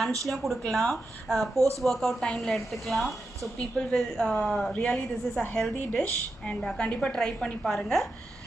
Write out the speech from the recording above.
லஞ்ச்லேயும் கொடுக்கலாம், post work out டைமில் எடுத்துக்கலாம். So people will really, this is a healthy dish and கண்டிப்பாக try பண்ணி பாருங்கள்.